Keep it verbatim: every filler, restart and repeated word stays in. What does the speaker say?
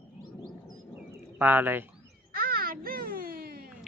ปลาอะไร อาบึ้ง